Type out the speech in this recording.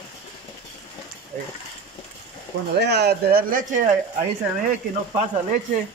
Cuando deja de dar leche, ahí se ve que no pasa leche.